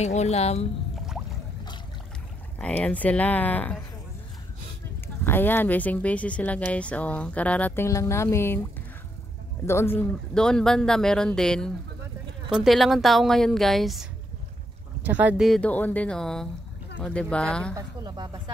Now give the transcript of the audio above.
Ulam. Ayan sila. Ayan, busy-busy sila, guys. Oh, kararating lang namin. Doon banda meron din. Kunti lang ang tao ngayon, guys. Tsaka di doon din, oh. Oh, 'di ba?